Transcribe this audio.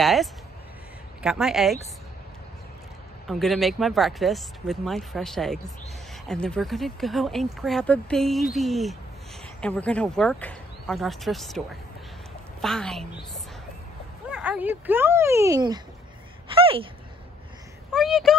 Guys, I got my eggs. I'm gonna make my breakfast with my fresh eggs, and then we're gonna go and grab a baby, and we're gonna work on our thrift store finds. Where are you going? Hey, where are you